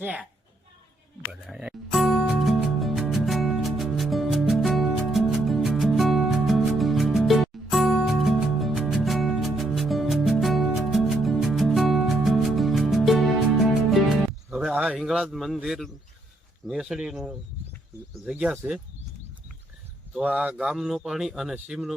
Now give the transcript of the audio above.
છે. હવે આ હિંગળાજ મંદિર નેસડીનું જગ્યા છે, તો આ ગામનું પાણી અને સીમનું.